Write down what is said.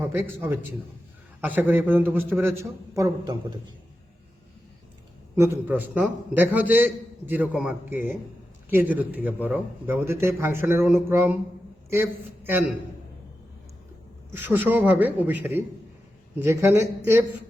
Of x অবিচ্ছিন্ন। আশা করি এই পর্যন্ত বুঝতে পেরেছ। পরবর্তী অঙ্ক দেখি। নতুন প্রশ্ন, দেখাও যে 0 কমা কে, কে জিরোর থেকে বড় ব্যবধিতে ফাংশনের অনুক্রম এফ এন সুষমভাবে অভিসারী, যেখানে এফ।